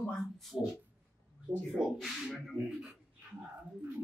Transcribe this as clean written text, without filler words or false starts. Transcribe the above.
4. 4.